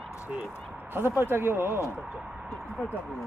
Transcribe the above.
셋. 다섯 발짝이요. 한 발자국.